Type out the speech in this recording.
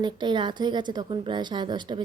অনেকটাই রাত হয়ে গেছে, তখন প্রায় 10:30।